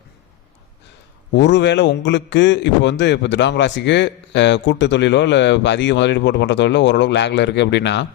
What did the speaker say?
ஒருவேளை உங்களுக்கு இப்போ வந்து இப்போ துலாம் ராசிக்கு கூட்டு தொழிலோ இல்லை அதிக முதலீடு போட்டு பண்ணுற தொழிலோ ஓரளவுக்கு லேக்கில் இருக்குது அப்படின்னா.